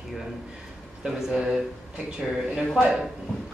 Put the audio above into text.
And there was a picture in a quite